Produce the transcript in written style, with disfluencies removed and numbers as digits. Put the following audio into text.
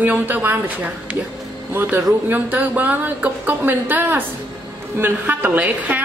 ខ្ញុំទៅបានប្រចាំមើលទៅរូបខ្ញុំទៅបានហើយកប់កប់មែនតើមិនហាត់តលេខា។